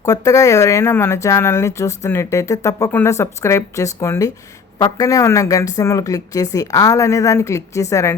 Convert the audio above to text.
కొత్తగా ఎవరైనా మన ఛానల్ని చూస్తున్నట్టయితే తప్పకుండా సబ్స్క్రైబ్ చేసుకోండి. పక్కనే ఉన్న గంట సింబల్ క్లిక్ చేసి ఆల్ అనే దాన్ని క్లిక్ చేశారంటే.